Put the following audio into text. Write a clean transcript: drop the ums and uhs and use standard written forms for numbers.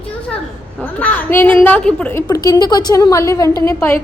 చూసాను. ఓకే. నేను ఇందాక ఇప్పుడు కిందికి వచ్చాను, మళ్ళీ వెంటనే పైకి.